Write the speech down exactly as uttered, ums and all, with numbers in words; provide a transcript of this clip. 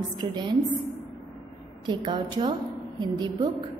Students, take out your Hindi book.